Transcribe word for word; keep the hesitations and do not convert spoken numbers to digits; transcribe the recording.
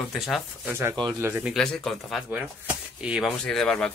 Con Tesaf, o sea, con los de mi clase, con Tafaz, bueno. Y vamos a ir de barbacoa.